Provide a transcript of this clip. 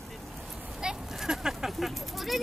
え、それ。